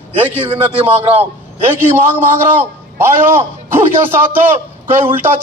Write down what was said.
एक ही विनती मांग रहा हूं, एक ही मांग मांग रहा हूं, भाइयों, खुल के साथ दो, कोई उल्टा।